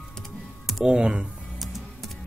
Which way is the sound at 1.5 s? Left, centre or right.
Centre.